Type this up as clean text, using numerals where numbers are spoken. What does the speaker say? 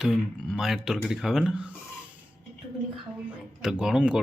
তুমি মায়ের তরকারি খাবে না? একটুখানি খাবো মায়ের। তা গরম।